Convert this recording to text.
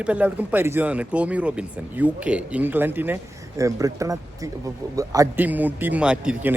ഇപ്പം എല്ലാവർക്കും പരിചിതമാണ് ടോമി റോബിൻസൺ. UK ഇംഗ്ലണ്ടിനെ ബ്രിട്ടനെ അടിമുടി മാറ്റിയിരിക്കുകയാണ്.